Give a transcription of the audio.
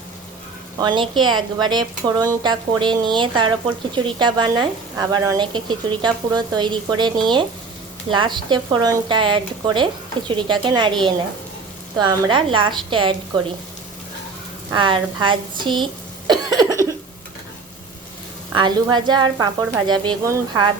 অনেকে একবারে ফোড়নটা করে নিয়ে তার ওপর খিচুড়িটা বানায়, আবার অনেকে খিচুড়িটা পুরো তৈরি করে নিয়ে লাস্টে ফোড়নটা অ্যাড করে খিচুড়িটাকে নাড়িয়ে নেয়। তো আমরা লাস্টে অ্যাড করি। আর ভাজছি আলু ভাজা আর পাঁপড় ভাজা। বেগুন ভাব।